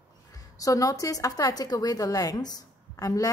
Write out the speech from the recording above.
So notice after I take away the lengths, I'm left